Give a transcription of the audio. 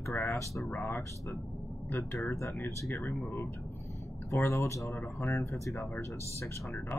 Grass, the rocks, the dirt that needs to get removed. 4 loads out at $150, that's $600.